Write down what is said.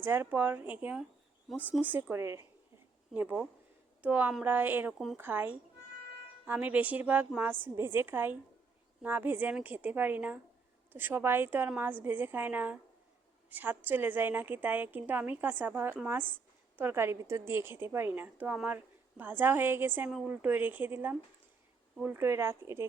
ভাজার পর একে মুসমুসে করে নেব। তো আমরা এরকম খাই। আমি বেশিরভাগ মাছ ভেজে খাই, না ভেজে আমি খেতে পারি না। তো সবাই তো আর মাছ ভেজে খায় না, স্বাদ চলে যায় নাকি তাই, কিন্তু আমি কাঁচা মাছ তরকারির ভিতর দিয়ে খেতে পারি না। তো আমার ভাজা হয়ে গেছে, আমি উল্টোয় রেখে দিলাম। উল্টোয়।